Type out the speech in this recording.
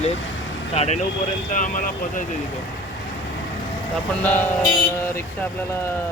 9:30पर्यंत आम्हाला पोचायचं तिथं. तर आपण रिक्षा आपल्याला.